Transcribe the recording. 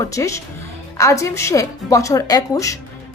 25, আজিম শেখ বছর 21।